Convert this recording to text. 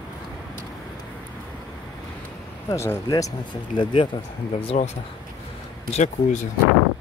Даже лестницы для деток, для взрослых, джакузи.